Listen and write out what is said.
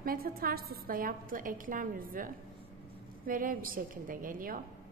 Metatarsus'la yaptığı eklem yüzü verev bir şekilde geliyor.